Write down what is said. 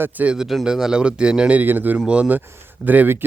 Touch ചെയ്തിട്ടുണ്ട്. നല്ല വൃത്തി തന്നെയാണ് ഇരിക്കുന്നത്. തുരുമ്പ് വന്ന് ദ്രവിക്കും.